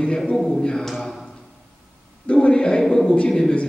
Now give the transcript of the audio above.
တဲ့ပုဂ္ဂိုလ်များဟာ သုဝရိအဟိပုဂ္ဂိုလ်ဖြစ်နေမယ်ဆို